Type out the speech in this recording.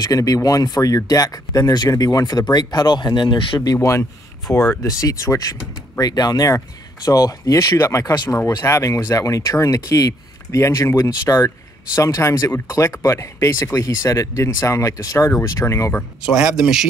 There's going to be one for your deck, then there's going to be one for the brake pedal, and then there should be one for the seat switch right down there. So the issue that my customer was having was that when he turned the key, the engine wouldn't start. Sometimes it would click, but basically he said it didn't sound like the starter was turning over. So I have the machine.